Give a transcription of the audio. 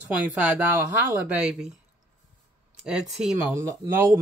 $25 holla, baby. At Temu. Low.